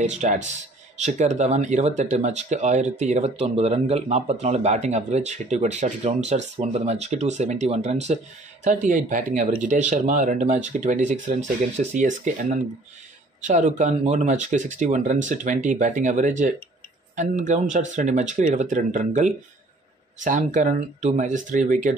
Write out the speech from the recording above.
Stats. Shikhar Dhawan 28 மேட்ச்க்கு 1029 ரன்கள், 44 batting average. Head to head stats. Ground stats 9 மேட்ச்க்கு 271 runs, 38 batting average. Jitesh Sharma 2 மேட்ச்க்கு 26 runs against CSK. And then Shahrukh Khan 3 மேட்ச்க்கு 61 runs, 20 batting average. And ground stats 2 மேட்ச்க்கு 22 ரன்கள். Sam Curran 2 matches 3 wicket.